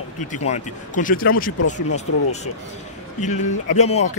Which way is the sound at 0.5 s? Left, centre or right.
Left.